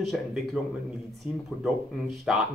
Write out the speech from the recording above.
Entwicklung mit Medizinprodukten starten.